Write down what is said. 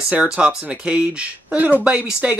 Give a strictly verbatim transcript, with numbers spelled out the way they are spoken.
Ceratops in a cage, a little baby stego.